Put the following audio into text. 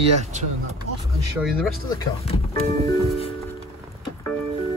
Turn that off and show you the rest of the car.